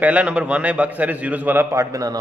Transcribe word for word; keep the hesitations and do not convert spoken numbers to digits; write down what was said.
पहला number one है, बाकी सारे जीरोस वाला पार्ट बनाना।